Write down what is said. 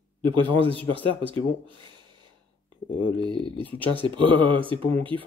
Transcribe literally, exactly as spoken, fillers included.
De préférence des superstars, parce que bon, euh, les, les soutiens, c'est pas, c'est pas mon kiff.